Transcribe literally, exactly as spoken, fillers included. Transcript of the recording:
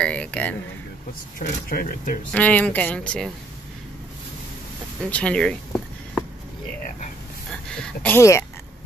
Very good. Good. Let's try it. Try it right there. I am going to. I'm trying to. Yeah. Hey.